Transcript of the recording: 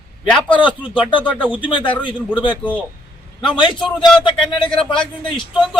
ವ್ಯಾಪಾರಸ್ಥರು, ದೊಡ್ಡ ದೊಡ್ಡ ಉದ್ದಿಮೆದಾರರು ಇದನ್ನ ಬಿಡಬೇಕು. ನಾವು ಮೈಸೂರು ದೇವತಾ ಕನ್ನಡಿಗರ ಬಳಗದಿಂದ ಇಷ್ಟೊಂದು.